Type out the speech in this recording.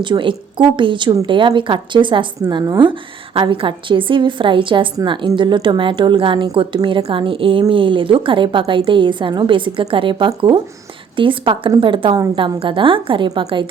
కొంచెం ఎక్కువ పీచు ఉంటే అవి కట్ చేసేస్తున్నాను. అవి కట్ చేసి ఇవి ఫ్రై చేస్తున్నా. ఇందులో టొమాటోలు కానీ కొత్తిమీర కానీ ఏమీ వేయలేదు. కరేపాకు అయితే వేసాను. బేసిక్గా కరేపాకు తీసి పక్కన పెడతా ఉంటాం కదా, కరేపాకు అయితే.